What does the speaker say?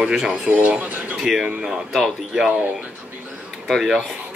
我就想说，天哪，到底要。